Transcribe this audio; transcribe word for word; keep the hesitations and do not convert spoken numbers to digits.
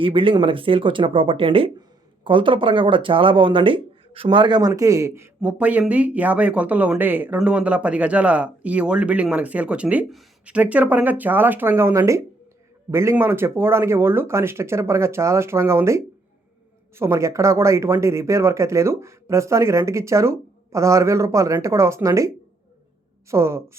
ఈ బిల్డింగ్ మనకి సేల్కి వచ్చిన ప్రాపర్టీ అండి. కొలతల పరంగా కూడా చాలా బాగుందండి. సుమారుగా మనకి ముప్పై ఎనిమిది యాభై కొలతల్లో ఉండే రెండు వందల పది గజాల ఈ ఓల్డ్ బిల్డింగ్ మనకి సేల్కి వచ్చింది. స్ట్రక్చర్ పరంగా చాలా స్ట్రాంగ్గా ఉందండి. బిల్డింగ్ మనం చెప్పుకోవడానికి ఓల్డ్, కానీ స్ట్రక్చర్ పరంగా చాలా స్ట్రాంగ్గా ఉంది. సో మనకి ఎక్కడా కూడా ఎటువంటి రిపేర్ వర్క్ అయితే లేదు. ప్రస్తుతానికి రెంట్కి ఇచ్చారు. పదహారు వేల రూపాయలు రెంట్ కూడా వస్తుందండి. సో.